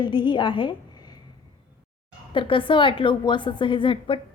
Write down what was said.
हेल्दीही आहे. तर कसं वाटलं उपवासाचं हे झटपट?